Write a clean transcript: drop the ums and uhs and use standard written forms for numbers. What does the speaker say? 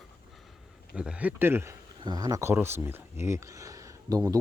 여기다 횃대를 하나 걸었습니다. 이게 너무